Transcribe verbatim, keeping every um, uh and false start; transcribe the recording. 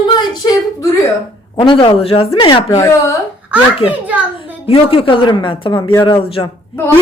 Şey yapıp duruyor. Ona da alacağız değil mi Yaprak? Yo. Yok yok. Almayacağım dedi. Yok yok alırım ben. Tamam, bir ara alacağım. Babam.